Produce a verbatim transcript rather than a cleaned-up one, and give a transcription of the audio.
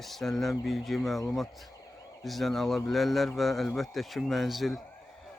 İstənilən bilgi, məlumat bizdən ala bilərlər və əlbəttə ki, mənzil.